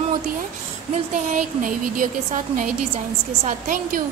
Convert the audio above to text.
होती है। मिलते हैं एक नई वीडियो के साथ, नए डिज़ाइंस के साथ। Thank you.